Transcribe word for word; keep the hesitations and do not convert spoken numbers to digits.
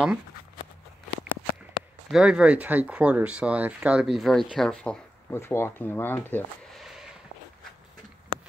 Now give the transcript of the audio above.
Very, very tight quarters, so I've got to be very careful with walking around here.